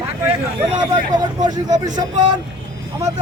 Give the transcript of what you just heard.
জনাব অ্যাডভোকেট মহসিন কবির স্বপন আমাদের।